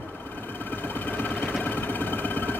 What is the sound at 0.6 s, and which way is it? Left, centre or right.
Sewing machine, left.